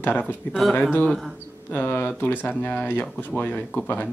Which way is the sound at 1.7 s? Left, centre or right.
Left.